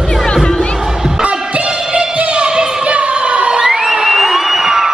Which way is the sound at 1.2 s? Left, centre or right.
Right.